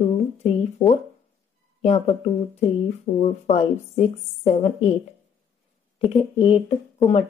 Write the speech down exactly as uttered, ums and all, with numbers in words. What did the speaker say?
two three four, यहाँ पर two three four five six seven eight, ठीक है, एट को।